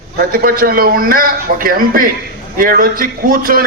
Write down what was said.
ప్రతిపక్షంలో ఉన్న ఒక ఎంపీ ఏడొచ్చి కూర్చొని.